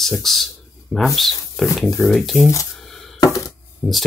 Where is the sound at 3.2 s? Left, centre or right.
Left.